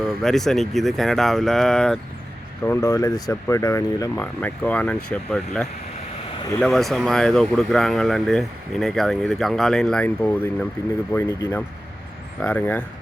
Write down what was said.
வரிசை நிற்கிது கனடாவில், டொரண்டோவில். இது ஷெப்பர்ட் அவென்யூவில், மெக்கோவான் அண்ட் ஷெப்பர்டில். இலவசமாக ஏதோ கொடுக்குறாங்களாண்டு நினைக்காதீங்க. இதுக்கு அங்காலைன் லைன் போகுது, இன்னும் பின்னுக்கு போய் நிற்கணும் பாருங்க.